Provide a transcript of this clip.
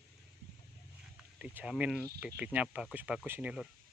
Dijamin bibitnya bagus-bagus ini lur.